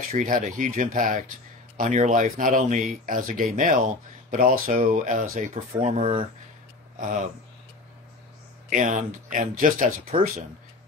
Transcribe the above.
Street had a huge impact on your life, not only as a gay male, but also as a performer, and just as a person.